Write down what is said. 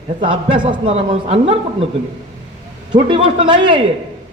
ह्याचा अभ्यास असणारा माणूस आणणार कुठनं तुम्ही? छोटी गोष्ट नाही आहे.